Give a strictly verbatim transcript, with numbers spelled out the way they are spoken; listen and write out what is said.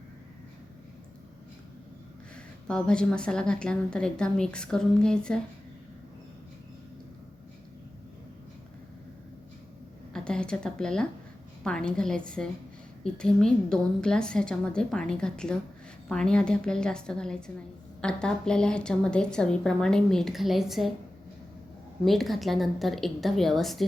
पावभाजी मसाला घातल्यानंतर एकदा मिक्स करून घ्यायचं आहे. आता ह्याच्यात आपल्याला पाणी घालायचं आहे. इथे मी दोन ग्लास ह्याच्यामध्ये पाणी घातलं. पाणी आधी आपल्याला जास्त घालायचं नाही. आता आपल्याला ह्याच्यामध्ये चवीप्रमाणे मीठ घालायचं आहे. मीठ घातल्यानंतर एकदा व्यवस्थित.